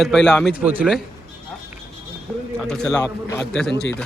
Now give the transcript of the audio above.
पहिला आम्हीच पोचलोय. आता चला आत्या संच्या इथं.